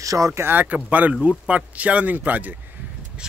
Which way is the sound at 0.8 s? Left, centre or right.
Right.